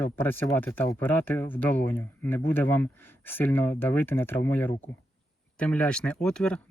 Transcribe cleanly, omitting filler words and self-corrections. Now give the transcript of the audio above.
Працювати та опирати в долоню. Не буде вам сильно давити, не травмує руку. Темлячний отвір.